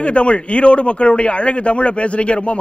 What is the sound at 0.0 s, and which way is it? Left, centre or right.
A man's voice, left.